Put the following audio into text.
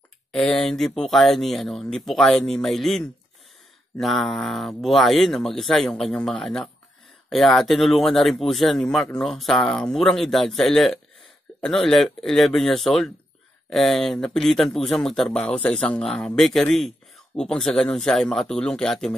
Eh hindi po kaya ni Mylene na buhayin na mag-isa yung kanyang mga anak. Kaya tinulungan na rin po siya ni Mark, no, sa murang edad, sa 11 years old, eh, napilitan po siya magtrabaho sa isang bakery upang sa ganun siya ay makatulong kay Ate.